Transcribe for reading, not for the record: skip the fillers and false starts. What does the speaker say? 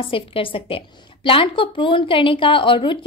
Shift कर सकते हैं। प्लांट को प्रून करने का और रूट।